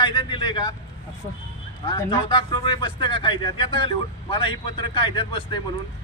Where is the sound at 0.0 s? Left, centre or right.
Left.